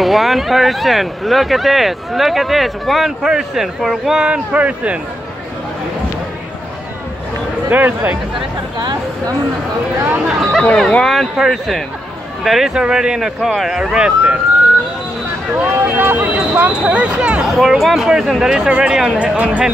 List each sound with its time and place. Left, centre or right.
0.0 s speech: centre
7.7 s speech: right
10.0 s speech: right
10.9 s speech: centre
15.5 s speech: right
17.5 s speech: centre